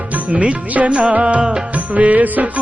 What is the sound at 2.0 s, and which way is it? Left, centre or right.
Music, right.